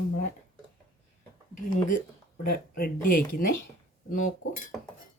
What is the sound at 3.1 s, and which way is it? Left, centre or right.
Speech, left.